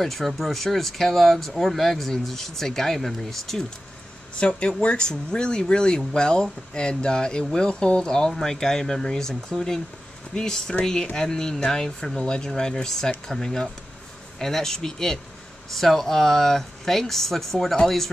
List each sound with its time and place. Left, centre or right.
0.0 s speech: centre
4.4 s speech: left; by 18.1 s centre